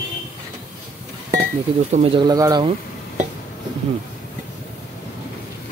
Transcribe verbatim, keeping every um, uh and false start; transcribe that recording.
देखिए दोस्तों, मैं जग लगा रहा हूँ।